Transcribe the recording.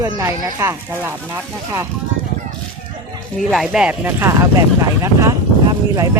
ในนะคะ ตลาดนัดนะคะ มีหลายแบบนะคะ เอาแบบไหนนะคะถ้ามีหลายแบบ